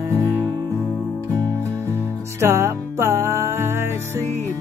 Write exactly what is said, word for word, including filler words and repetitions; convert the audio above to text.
Stop by, see.